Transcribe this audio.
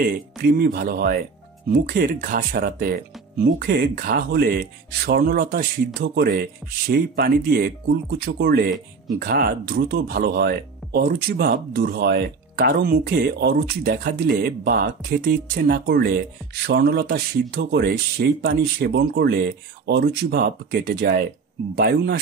কৃমি ভালো হয়। মুখের ঘা সারাতে। মুখে ঘা হলে স্বর্ণলতা সিদ্ধ করে সেই পানি দিয়ে কুলকুচো করলে ঘা দ্রুত ভালো হয়। অরুচিভাব দূর হয়। কারো মুখে অরুচি দেখা দিলে বা খেতে ইচ্ছে না করলে স্বর্ণলতা সিদ্ধ করে সেই পানি সেবন করলে অরুচিভাব কেটে যায়। বায়ুনাশ।